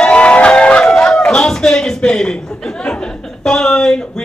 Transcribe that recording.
Las Vegas, baby. Fine.